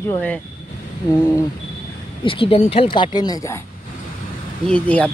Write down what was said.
जो है इसकी डंठल काटे न जाए। ये आप।